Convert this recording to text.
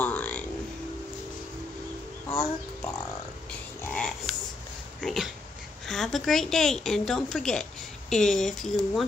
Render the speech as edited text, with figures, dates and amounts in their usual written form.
Bark, bark. Yes. All right. Have a great day, and don't forget, if you want